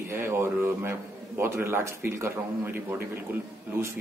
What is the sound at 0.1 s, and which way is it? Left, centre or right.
A man's voice, right.